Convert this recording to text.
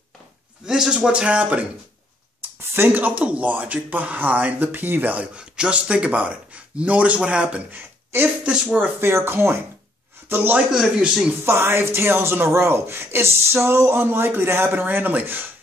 This is what's happening. Think of the logic behind the p-value. Just think about it. Notice what happened. If this were a fair coin, the likelihood of you seeing 5 tails in a row is so unlikely to happen randomly.